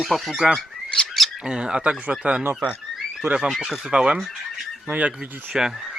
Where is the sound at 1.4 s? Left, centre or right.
Centre.